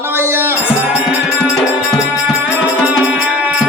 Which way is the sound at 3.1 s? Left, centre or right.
Right.